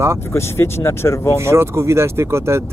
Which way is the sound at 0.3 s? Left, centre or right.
Left.